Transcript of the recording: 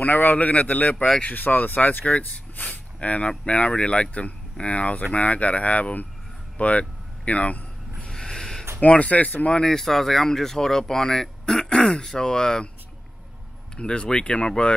Whenever I was looking at the lip, I actually saw the side skirts, and man, I really liked them, and I was like, man, I gotta have them. But you know, I want to save some money, so I was like, I'm gonna just hold up on it. So this weekend, my brother